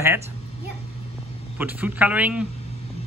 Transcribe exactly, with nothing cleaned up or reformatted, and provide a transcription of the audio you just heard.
Ahead. Yep. Put food coloring.